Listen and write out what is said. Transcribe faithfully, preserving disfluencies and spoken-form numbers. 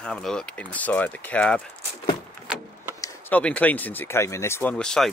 Having a look inside the cab. It's not been cleaned since it came in. This one was so